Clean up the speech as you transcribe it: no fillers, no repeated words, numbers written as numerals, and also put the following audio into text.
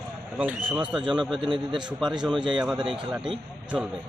এবং সমস্ত জনপ্রতিনিধিদের সুপারিশ অনুযায়ী আমাদের এই খেলাটি চলবে।